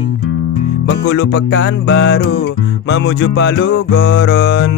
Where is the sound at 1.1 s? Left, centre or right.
Left.